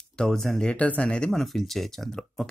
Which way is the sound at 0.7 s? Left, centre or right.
Left.